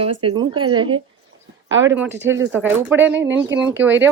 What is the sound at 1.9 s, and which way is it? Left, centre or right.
A woman's voice, centre.